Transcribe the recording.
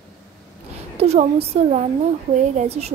তো সমস্ত রান্না হয়ে গেছে।